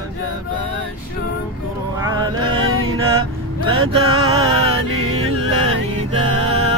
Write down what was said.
وجب الشكر علينا فدعا لله.